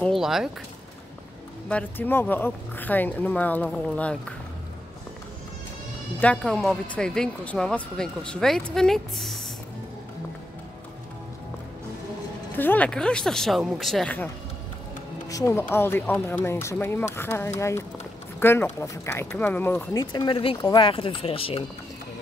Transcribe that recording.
Rolluik. Bij de T-Mobile ook geen normale rolluik. Daar komen alweer twee winkels, maar wat voor winkels weten we niet. Het is wel lekker rustig zo, moet ik zeggen. Zonder al die andere mensen. Maar je mag, ja, we kunnen nog wel even kijken, maar we mogen niet met de winkelwagen de fres in.